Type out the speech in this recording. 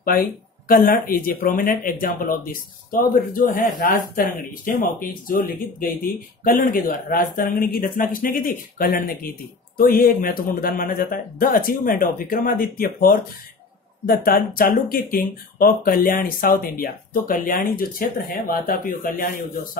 By Kalhana is a prominent example of this. तो अब जो है राजतरंगिणी, स्टेम ऑफ किंग्स जो लिखित गई थी कल्हण के द्वारा, राजतरंगिणी की रचना किसने की थी? कल्हण ने की थी। तो ये एक महत्वपूर्ण उदाहरण माना जाता है। The achievement of Vikramaditya fourth the Chalukya king of Kalyani South India. तो कल्याणी जो क्षेत्र है, वातापी और कल्याणी जो